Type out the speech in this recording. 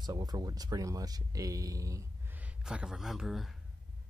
Subwoofer, which is pretty much a, if I can remember.